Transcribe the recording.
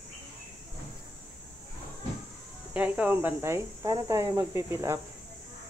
Kaya ikaw ang bantay? Paano tayo magpi-fill up?